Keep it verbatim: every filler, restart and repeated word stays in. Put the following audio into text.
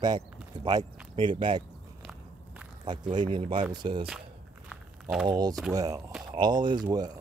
Back. The bike made it back. Like the lady in the Bible says, all's well. All is well.